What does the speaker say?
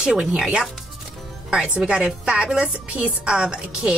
Two in here, yep. All right, so we got a fabulous piece of cake.